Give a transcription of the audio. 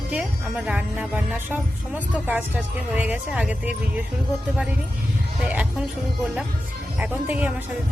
আমার রান্না বান্না সব সমস্ত কাজটা আজকে হয়ে গেছে। আগে থেকে ভিডিও শুরু করতে পারিনি, তাই এখন শুরু করলাম। এখন থেকে আমার সাথে।